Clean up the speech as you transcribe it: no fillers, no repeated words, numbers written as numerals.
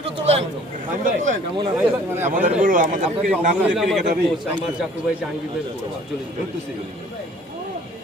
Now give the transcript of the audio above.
আমাদের গুরু, আমাদের নাম ক্রিকেটারই। আমার জাকু ভাই জাহাঙ্গীর।